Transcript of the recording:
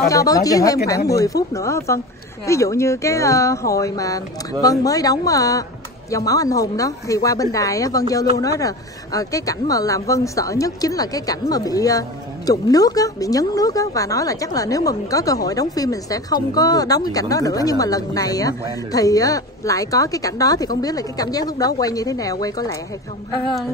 Cho báo chí thêm khoảng 10 phút nữa Vân. Ví dụ như cái hồi mà Vân mới đóng Dòng máu anh hùng đó, thì qua bên đài Vân giao lưu nói là cái cảnh mà làm Vân sợ nhất chính là cái cảnh mà bị trụng nước á, bị nhấn nước á, và nói là chắc là nếu mà mình có cơ hội đóng phim mình sẽ không có đóng cái cảnh đó nữa, nhưng mà lần này á thì lại có cái cảnh đó, thì không biết là cái cảm giác lúc đó quay như thế nào, quay có lẹ hay không?